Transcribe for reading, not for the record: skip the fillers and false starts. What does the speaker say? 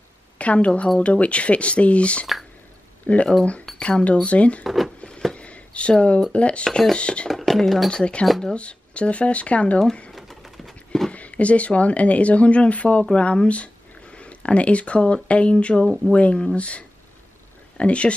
candle holder which fits these little candles in. So let's just move on to the candles. So the first candle is this one, and it is 104 grams, and it is called Angel Wings, and it's just